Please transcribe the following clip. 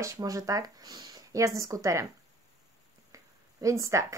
Może tak, jazdy skuterem. Więc tak.